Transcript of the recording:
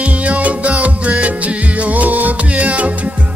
O thou great Jehovah.